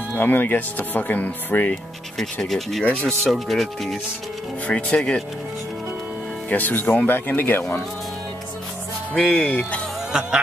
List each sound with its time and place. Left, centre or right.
0.1 s speech: left
2.4 s speech: centre
4.6 s speech: left
6.5 s speech: left
9.1 s speech: centre
10.1 s music: centre